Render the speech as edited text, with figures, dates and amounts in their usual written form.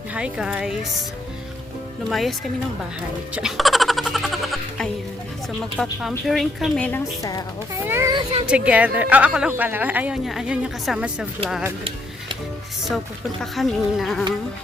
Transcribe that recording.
Hi guys! Lumayas kami ng bahay. Ayan. So magpa-pampering kami ng self. Together. Oh, ako lang pala. Ayaw niya kasama sa vlog. So pupunta kami ng